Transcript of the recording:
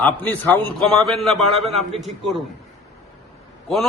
আপনি সাউন্ড কমাবেন না বাড়াবেন আপনি ঠিক করুন। কোন।